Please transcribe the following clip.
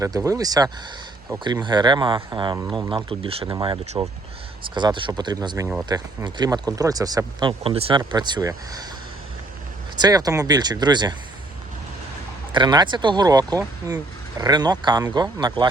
Передивилися. Окрім ГРМ, ну, нам тут більше немає до чого сказати, що потрібно змінювати. Клімат-контроль, це все, ну, кондиціонер працює. Цей автомобільчик, друзі, 13-го року, Renault Kangoo на класі.